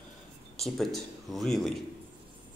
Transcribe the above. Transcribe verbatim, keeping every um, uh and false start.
Keep it really.